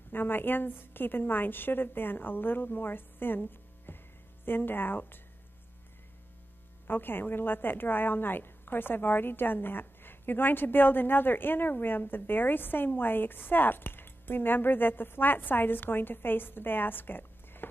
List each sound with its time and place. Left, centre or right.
0.1 s a woman's voice: left
6.9 s a woman's voice: left